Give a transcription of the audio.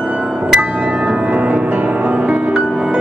(no speech)